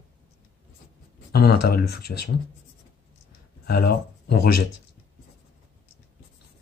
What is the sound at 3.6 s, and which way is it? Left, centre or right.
Speech, left.